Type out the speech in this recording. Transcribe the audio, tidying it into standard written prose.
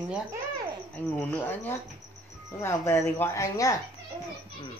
Nhé. Anh ngủ nữa nhé. Lúc nào về thì gọi anh nhá. Ừ.